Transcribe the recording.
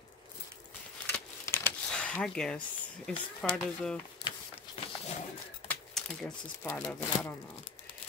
I guess it's part of the, I guess it's part of it. I don't know.